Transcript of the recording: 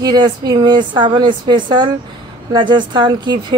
की रेसिपी में सावन स्पेशल राजस्थान की।